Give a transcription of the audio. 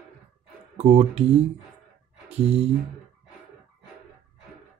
कोटि की।